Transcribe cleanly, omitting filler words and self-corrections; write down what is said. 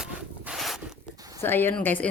So ayun guys,